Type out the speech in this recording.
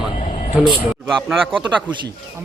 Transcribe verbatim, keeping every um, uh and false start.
ধন্যবাদ। আপনারা কতটা খুশি?